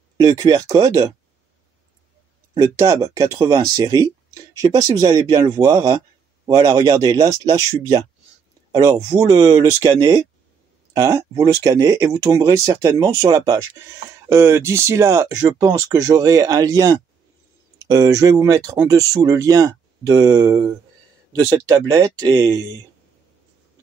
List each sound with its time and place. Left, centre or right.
0.2 s speech: centre
2.5 s speech: centre